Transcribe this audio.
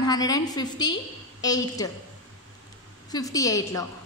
158లో.